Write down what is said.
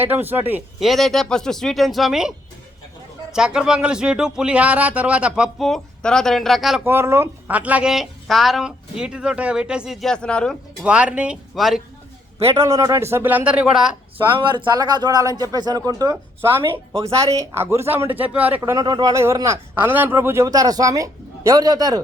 Items తోటి ఏదైతే first sweet ఏంటి స్వామి? చక్కెర పొంగల్ స్వీటు, పులిహార, తర్వాత పప్పు, తర్వాత 2 రకాల కూరలు, అట్లాగే కారం, వీటితో పెట్టేసి ఇది చేస్తున్నారు. వారిని వారి పీఠంలో ఉన్నటువంటి సభ్యులందరినీ కూడా స్వామివారు చల్లగా చూడాలని చెప్పేసి అనుకుంటూ స్వామి ఒకసారి ఆ గురుస్వామి అంటే చెప్పేవారు. ఇక్కడ ఉన్నటువంటి వాళ్ళు ఎవరన్నా అన్నదాన ప్రభు చెబుతారా స్వామి? ఎవరు చెబుతారు?